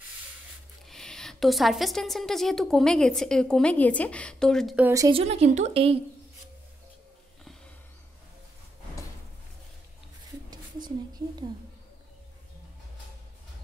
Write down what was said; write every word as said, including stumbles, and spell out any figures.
তো সারফেস টেনশনটা যেহেতু কমে গেছে কমে গিয়েছে তো সেই জন্য কিন্তু এই, ঠিক আছে নাকি এটা?